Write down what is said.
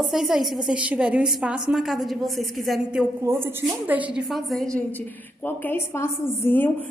Vocês aí, se vocês tiverem um espaço na casa de vocês, quiserem ter o closet, não deixe de fazer, gente. Qualquer espaçozinho.